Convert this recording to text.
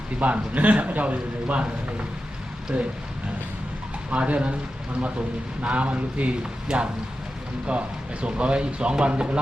ที่บ้านผมเจ้าอยู่หมู่บ้านไอ้ เต้ย มาเที่ยวนั้นมันมาส่งน้ามันลูกที่ญาติมันก็ไปส่งเขาไว้อีก2 วันจะไปรับ